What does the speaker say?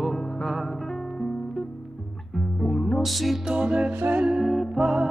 Hoja, un osito de felpa.